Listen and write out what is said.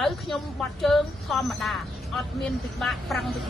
ខ្ញុំបត់ជើងធម្មតាអត់មានពិបាកប្រឹងពិ